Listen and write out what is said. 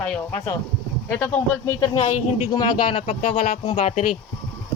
Tayo. Kaso, ito pong voltmeter niya ay hindi gumagana pagka wala pong battery.